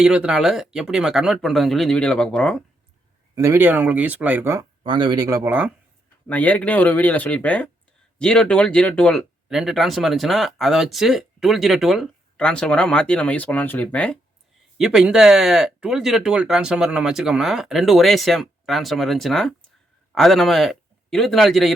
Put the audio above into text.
24 எப்படி நம்ம கன்வெர்ட் பண்ணுறதுன்னு சொல்லி இந்த வீடியோவில் பார்க்க போகிறோம். இந்த வீடியோ உங்களுக்கு யூஸ்ஃபுல்லாக இருக்கும். வாங்க வீடியோக்குள்ளே போகலாம். நான் ஏற்கனவே ஒரு வீடியோவில் சொல்லியிருப்பேன், 0 12 0 12 ரெண்டு டிரான்ஸ்ஃபார்மர் இருந்துச்சுன்னா அதை வச்சு 12 0 12 டிரான்ஸ்ஃபார்மராக மாற்றி நம்ம யூஸ் பண்ணலாம்னு சொல்லியிருப்பேன். இப்போ இந்த 12 0 12 டிரான்ஸ்ஃபார்மர் நம்ம வச்சுருக்கோம்னா ரெண்டும் ஒரே சேம் டிரான்ஸ்ஃபார்மர் இருந்துச்சுன்னா அதை நம்ம 24 0.